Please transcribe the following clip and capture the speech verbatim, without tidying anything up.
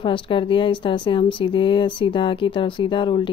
First कर दिया। इस तरह से हम सीधे सीधा की तरफ सीधा और उल्टी।